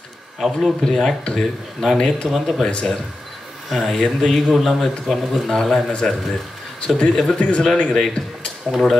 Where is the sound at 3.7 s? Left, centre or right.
Centre; by 7.6 s left.